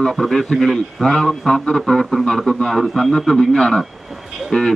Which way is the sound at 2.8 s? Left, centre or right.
Centre.